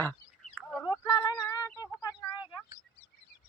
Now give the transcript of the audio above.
રોટલા લઈને આયા તે હું કરીને આયા રહ્યા?